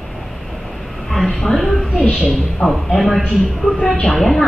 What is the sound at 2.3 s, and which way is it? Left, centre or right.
Speech, centre.